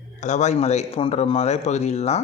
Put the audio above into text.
அளவாய் மலை போன்ற மலைப்பகுதியிலலாம்.